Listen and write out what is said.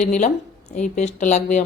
নিলাম, এই পেস্টটা লাগবে।